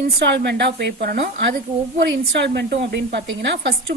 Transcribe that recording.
இன்ஸ்டால்மெண்ட்டாக பே பண்ணணும். அதுக்கு ஒவ்வொரு இன்ஸ்டால்மெண்ட்டும் அப்படின்னு பார்த்தீங்கன்னா ஃபர்ஸ்ட்.